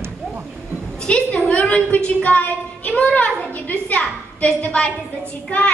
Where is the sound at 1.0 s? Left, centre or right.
Left.